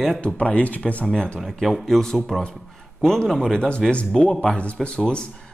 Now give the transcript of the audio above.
Para este pensamento, né, que é o eu sou próspero. Quando, na maioria das vezes, boa parte das pessoas